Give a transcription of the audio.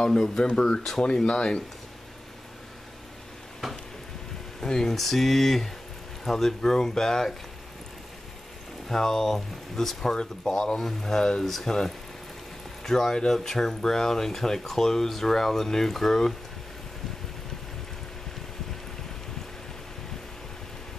November 29th. You can see how they've grown back, how this part at the bottom has kind of dried up, turned brown, and kind of closed around the new growth.